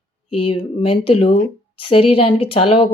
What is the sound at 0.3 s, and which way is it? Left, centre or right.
Speech, left.